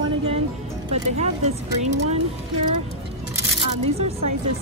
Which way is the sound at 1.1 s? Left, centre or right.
Right.